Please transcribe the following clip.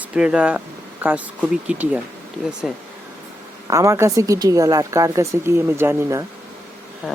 স্প্রেটা কাজ খুবই ক্রিটিক্যাল, ঠিক আছে? আমার কাছে ক্রিটিক্যাল, আর কার কাছে কি আমি জানি না। হ্যাঁ।